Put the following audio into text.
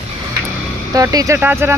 तो टीचर टाचर।